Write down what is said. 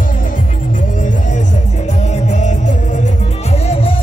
(no speech)